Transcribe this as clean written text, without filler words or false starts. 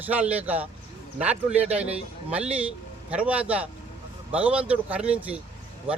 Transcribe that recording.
వర్షాలు లేక నాట్లు లేట్ అయినాయి. మళ్ళీ తర్వాత భగవంతుడు కరుణించి.